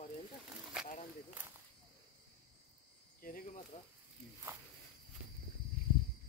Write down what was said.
घेरेको मात्र।